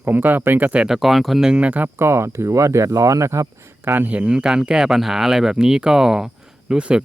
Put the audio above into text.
ผมก็เป็นเกษตรกรคนหนึ่งนะครับ ก็ถือว่าเดือดร้อนนะครับ การเห็นการแก้ปัญหาอะไรแบบนี้ก็รู้สึก